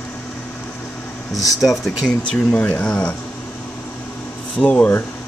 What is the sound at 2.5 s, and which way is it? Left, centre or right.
Speech, left.